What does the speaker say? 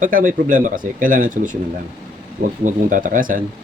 Pagka may problema kasi, kailangan solusyonan lang. Huwag mong tatakasan.